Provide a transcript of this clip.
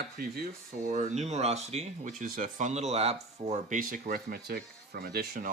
Preview for Numerosity, which is a fun little app for basic arithmetic from addition